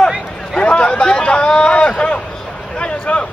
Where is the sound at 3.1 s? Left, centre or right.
Left.